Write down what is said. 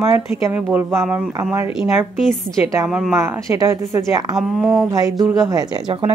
আমার থেকে আমি বলবো আমার আমার ইনার পিস যেটা আমার মা, সেটা হইতেছে যে আম্মু ভাই দুর্গা হয়ে যায়। যখন।